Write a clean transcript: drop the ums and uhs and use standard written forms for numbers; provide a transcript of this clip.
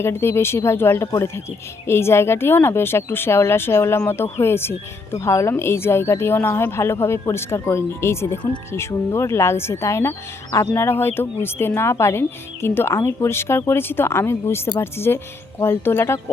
জায়গাটিতেই বেশিরভাগ জলটা পড়ে থাকে। এই জায়গাটিও না বেশ একটু শ্যাওলা শ্যাওলা মতো হয়েছে, তো ভাবলাম এই জায়গাটিও না হয় ভালোভাবে পরিষ্কার করে নিই। এই যে দেখুন কী সুন্দর লাগছে, তাই না? আপনারা হয়তো বুঝতে না পারেন, কিন্তু আমি পরিষ্কার করেছি তো আমি বুঝতে পারছি যে কলতলাটা।